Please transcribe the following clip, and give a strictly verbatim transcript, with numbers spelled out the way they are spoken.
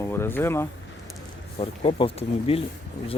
Резина, фаркоп, автомобіль вже.